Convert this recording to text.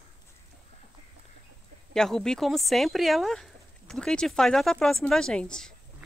E a Rubi, como sempre, ela, tudo que a gente faz, ela tá próxima da gente.